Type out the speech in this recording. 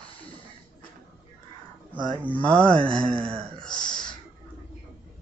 Like mine has.